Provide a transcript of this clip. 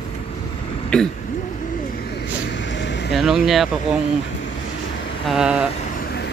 Tinanong niya ako kung